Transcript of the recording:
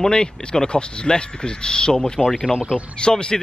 Money, it's going to cost us less because it's so much more economical. So obviously